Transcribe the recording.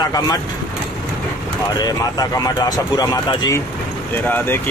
का मठ और माता का मठ आशापुरा माता जी। जरा देखिए।